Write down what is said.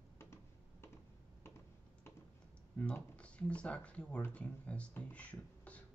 Not exactly working as they should.